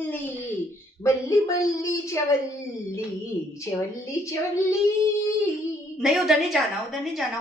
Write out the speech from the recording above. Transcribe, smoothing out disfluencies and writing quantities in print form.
बल्ली बल्ली चवल्ली चवल्ली चवल्ली। नहीं, उधर नहीं जाना, उधर नहीं जाना।